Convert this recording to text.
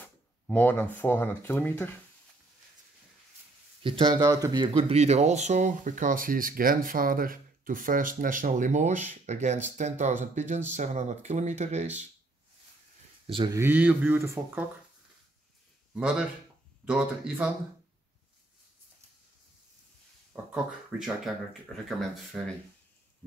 More than 400 kilometers. He turned out to be a good breeder also, because his grandfather to first national Limoges against 10,000 pigeons, 700 kilometer race. Is a real beautiful cock. Mother, daughter Ivan. A cock which I can recommend very.